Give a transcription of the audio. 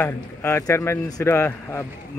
Chairman sudah.